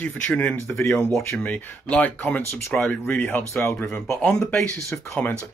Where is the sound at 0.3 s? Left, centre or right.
Left.